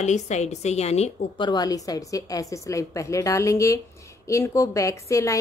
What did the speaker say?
वाली साइड से यानी ऊपर वाली साइड से ऐसे सिलाई पहले डालेंगे, इनको बैक से।